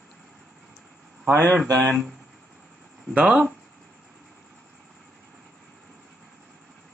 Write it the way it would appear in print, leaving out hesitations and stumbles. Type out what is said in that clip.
Higher than the